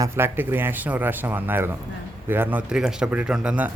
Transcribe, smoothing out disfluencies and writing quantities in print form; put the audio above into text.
അനാഫിലാക്റ്റിക് reaction ഒരു പ്രാവശ്യം വന്നായിരുന്നു. ഇത് കാരണം ഒത്തിരി കഷ്ടപ്പെട്ടിട്ടുണ്ടെന്ന്.